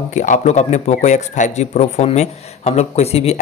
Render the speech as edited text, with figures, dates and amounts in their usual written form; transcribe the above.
कि आप लोग अपने Poco X 5G Pro phone में हम लोग किसी भी